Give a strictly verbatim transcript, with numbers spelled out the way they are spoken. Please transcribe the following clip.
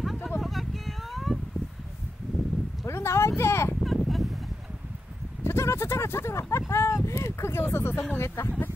한 번 더 갈게요. 얼른 나와 이제. 저쪽으로 저쪽으로 저쪽으로. 크게 웃어서 성공했다.